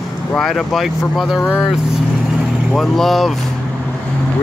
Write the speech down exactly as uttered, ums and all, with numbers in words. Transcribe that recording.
Ride a bike for Mother Earth. One love.